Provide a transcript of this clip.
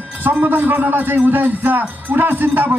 सम्बोधन गर्नलाई चाहिँ उदासीनता।